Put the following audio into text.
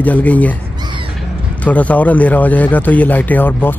जल गई हैं। थोड़ा सा और अंधेरा हो जाएगा तो ये लाइटें और बहुत।